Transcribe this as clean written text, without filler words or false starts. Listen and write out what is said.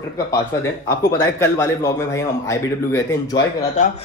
Trip का पांचवा दिन। आपको पता है कल वाले ब्लॉग में भाई हम IBW गए थे, एंजॉय करा था।